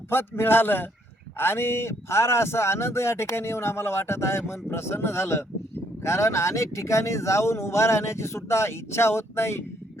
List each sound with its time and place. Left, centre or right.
0.1 s speech: left